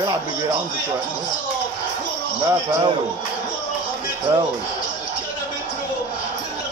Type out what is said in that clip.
بيلعب عنده شوية. لا فاول فاول.